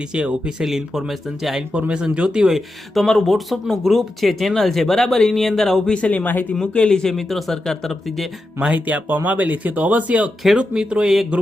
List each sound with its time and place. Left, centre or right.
0.1 s speech: right
0.6 s speech: centre
1.7 s speech: right
2.5 s speech: centre
6.1 s speech: left
6.9 s speech: centre
8.7 s speech: right
10.6 s speech: right
11.0 s speech: centre